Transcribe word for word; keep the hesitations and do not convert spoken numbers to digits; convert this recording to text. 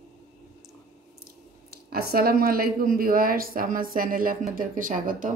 আসসালামু আলাইকুম ভিউয়ার্স, আমার চ্যানেলে আপনাদেরকে স্বাগত।